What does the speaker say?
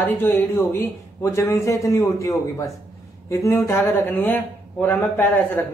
हमारी जो एड़ी होगी वो जमीन से इतनी ऊंची होगी, बस इतनी उठा कर रखनी है और हमें पैर ऐसे रखना।